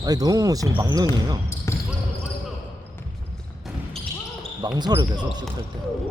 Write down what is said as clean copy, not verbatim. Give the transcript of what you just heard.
아니 너무 지금 막눈이에요. 망설여 계속 슛할 때.